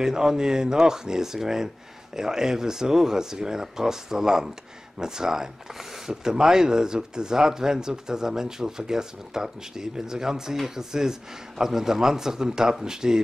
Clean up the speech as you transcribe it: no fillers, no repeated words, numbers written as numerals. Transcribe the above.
געווען עוני אין רוחניות, ס'איז געווען ערות הארץ, ס'איז געווען א פראסטע לאנד מצרים. זאגט ער מילא, זאגט ער, זייט ווען זאגט אז א מענטש וויל פארגעסן פון טאטן שטוב, אונזער גאנצע יחוס איז אז מען דערמאנט זיך דעם טאטן שטוב.